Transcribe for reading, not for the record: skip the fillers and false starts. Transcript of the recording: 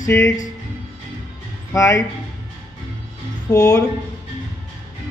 6, 5, 4.